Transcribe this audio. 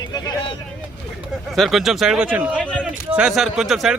Sir కొంచెం సైడ్కి వచ్చండి సార్. సార్ కొంచెం సైడ్.